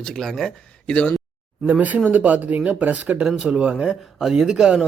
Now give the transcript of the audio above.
வச்சுக்கலாங்க. இது வந்து இந்த மிஷின் வந்து பார்த்துட்டிங்கன்னா ப்ரெஸ் கட்டர்னு சொல்லுவாங்க. அது எதுக்காக?